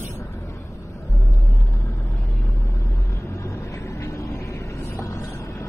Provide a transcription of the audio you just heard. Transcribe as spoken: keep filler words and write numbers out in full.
(no speech)